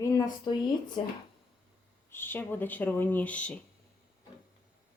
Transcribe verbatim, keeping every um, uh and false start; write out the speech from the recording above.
Він настоїться, ще буде червоніший.